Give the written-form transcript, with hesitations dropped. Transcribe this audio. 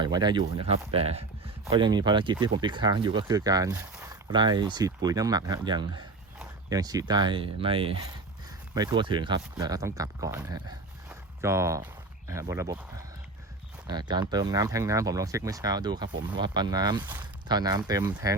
ไว้ได้อยู่นะครับ แต่ก็ยังมีภารกิจที่ผมติดค้างอยู่ก็คือการ ไล่ฉีดปุ๋ยน้ำหมักฮะยังฉีดได้ไม่ทั่วถึงครับเดี๋ยวเราต้องกลับก่อนนะฮะ ก็ บนระบบ การเติมน้ำแทงน้ำผมลองเช็คเมื่อเช้าดูครับผมว่าปั๊มน้ำถ้าน้ำเต็มแทง